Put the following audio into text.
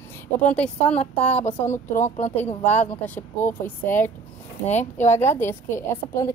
Eu plantei só na tábua, só no tronco, plantei no vaso, no cachepô, foi certo, né? Eu agradeço, que essa planta